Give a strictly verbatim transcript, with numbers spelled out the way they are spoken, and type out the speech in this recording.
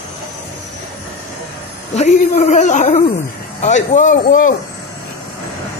Leave her alone. Hey, whoa, whoa.